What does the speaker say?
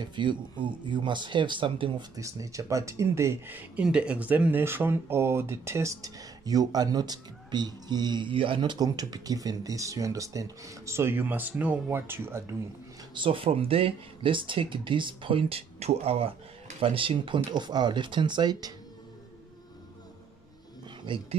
You must have something of this nature, but in the examination or the test, you are not going to be given this, you understand? So you must know what you are doing. So from there, let's take this point to our vanishing point of our left hand side like this.